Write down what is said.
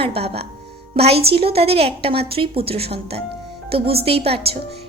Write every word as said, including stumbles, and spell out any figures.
আর বাবা। ভাই ছিল তাদের একটা মাত্রই পুত্র সন্তান। তো বুঝতেই পারছো।